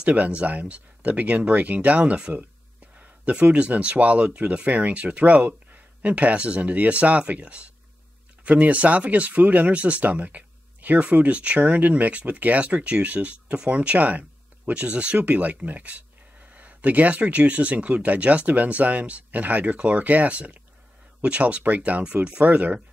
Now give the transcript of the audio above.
Enzymes that begin breaking down the food. The food is then swallowed through the pharynx or throat and passes into the esophagus. From the esophagus, food enters the stomach. Here, food is churned and mixed with gastric juices to form chyme, which is a soupy-like mix. The gastric juices include digestive enzymes and hydrochloric acid, which helps break down food further.